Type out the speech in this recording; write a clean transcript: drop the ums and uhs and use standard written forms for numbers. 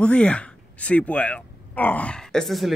Día. Sí puedo. Este es el